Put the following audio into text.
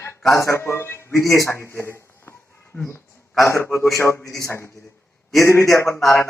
कालसर्प विधी हे सांगितलेले, कालसर्प दोषावर विधी सांगितलेले. हे विधी आपण नारायण.